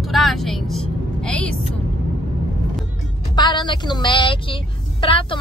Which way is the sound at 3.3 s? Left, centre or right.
Centre.